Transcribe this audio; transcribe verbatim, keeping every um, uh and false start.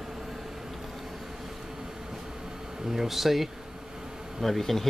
And you'll see, I don't know if you can hear.